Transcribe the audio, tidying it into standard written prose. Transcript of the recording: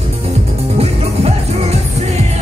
With the pleasure of sin.